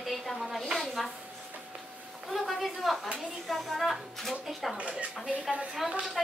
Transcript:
ていたものになります。この掛け図はアメリカから持ってきたものです。アメリカのチャート。